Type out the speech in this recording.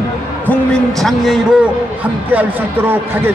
국민장애인으로 함께할 수 있도록 하겠습니다.